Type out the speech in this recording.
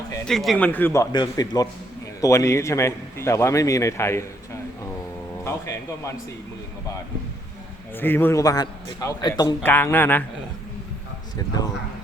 จริง ๆ มันคือเบาะเดิมติดรถตัวนี้ใช่ไหม แต่ว่าไม่มีในไทย ใช่ อ๋อ เท้าแขนก็ประมาณ40,000กว่าบาท 40,000กว่าบาท ไอ้เท้าแขน ไอ้ตรงกลางน่ะนะ เออ เชดโด